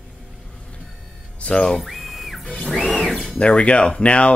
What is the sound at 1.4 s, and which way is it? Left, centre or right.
Speech, left.